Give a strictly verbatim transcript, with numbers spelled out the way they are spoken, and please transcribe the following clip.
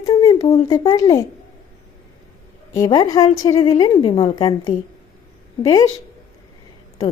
তুমি বলতে পারলে? এবার হাল ছেড়ে দিলেন বিমলকান্তি। বেশ। তো।